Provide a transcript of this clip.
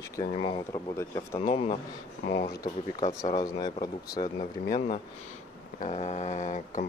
Они могут работать автономно, может выпекаться разная продукция одновременно.